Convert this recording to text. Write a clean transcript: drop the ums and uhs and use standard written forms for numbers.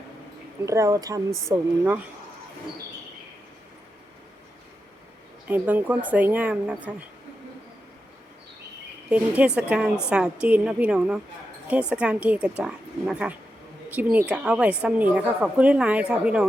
เราทำส่งเนาะ ให้เบิ่งความสวยงามนะคะ เป็นเทศกาลสารทจีนเนาะพี่น้องเนาะเทศกาลเทกระจาดนะคะ คลิปนี้ก็เอาไว้ส่ำนี้นะคะ ขอบคุณหลายๆค่ะพี่น้อง